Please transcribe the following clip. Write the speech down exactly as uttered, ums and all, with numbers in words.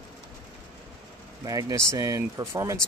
Magnuson Performance.